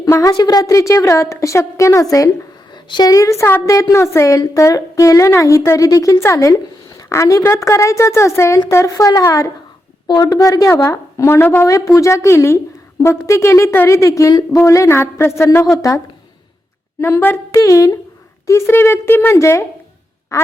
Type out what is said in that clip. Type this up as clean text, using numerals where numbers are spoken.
महाशिवरात्रीचे व्रत शक्य नसेल, शरीर साथ देत नसेल तर केलं नाही तरी देखील चालेल. आणि व्रत करायचंच असेल तर फलहार पोटभर घ्यावा. मनोभावे पूजा केली, भक्ती केली तरी देखील भोलेनाथ प्रसन्न होतात. नंबर 3, तिसरी व्यक्ती म्हणजे.